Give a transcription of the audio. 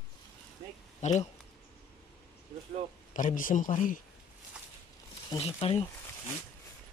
Pare, oh. Pare, bilisan mo pare. Ano siya pare, oh.